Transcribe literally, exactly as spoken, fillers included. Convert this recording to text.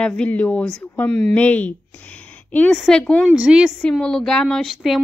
Maravilhoso, eu amei. Em segundíssimo lugar, nós temos